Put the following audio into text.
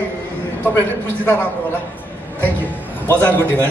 तपाईँहरूले बुझिदिँदा राम्रो होला। Thank you. बजारको डिमान्ड।